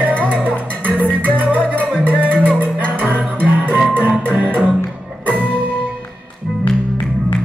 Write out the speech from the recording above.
Que si te voy yo me quedo. La mano calienta el pelo.